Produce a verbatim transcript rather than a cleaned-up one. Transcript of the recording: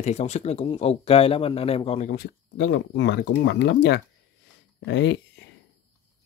Thì công suất nó cũng ok lắm anh anh em, con này công suất rất là mạnh, cũng mạnh lắm nha. Đấy.